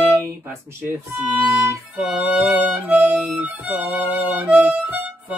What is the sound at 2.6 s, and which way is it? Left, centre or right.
Music, right.